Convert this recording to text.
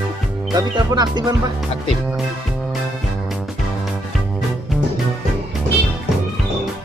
Tapi telepon aktif kan, Pak? Aktif.